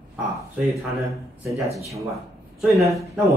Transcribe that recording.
啊，所以他呢身价几千万。所以呢，那我。